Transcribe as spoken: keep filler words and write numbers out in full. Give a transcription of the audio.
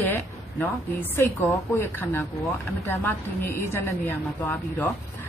ရဲ့နော်ဒီစိတ်ကောကိုယ့်ရဲ့ခန္ဓာကိုယ်ရောအင်မတန်မှတည်ငြိမ်အေးချမ်းတဲ့နေရာမှာသွားပြီးတော့။